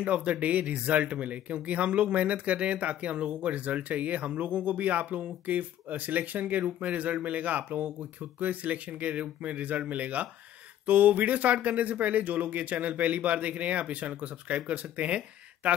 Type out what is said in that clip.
Of the day result मिले, क्योंकि हम लोग मेहनत कर रहे हैं ताकि हम लोगों को रिजल्ट चाहिए। हम लोगों को भी आप लोगों के सिलेक्शन के रूप में रिजल्ट मिलेगा, आप लोगों को खुद के सिलेक्शन के रूप में रिजल्ट मिलेगा। तो वीडियो स्टार्ट करने से पहले जो लोग ये चैनल पहली बार देख रहे हैं, आप इस चैनल को सब्सक्राइब कर सकते हैं।